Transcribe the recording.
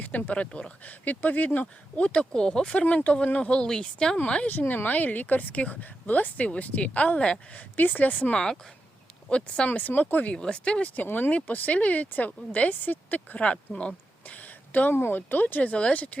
Температурах. Відповідно, у такого ферментованого листя майже немає лікарських властивостей, але після смак, от саме смакові властивості, вони посилюються в 10-кратно. Тому тут же залежить.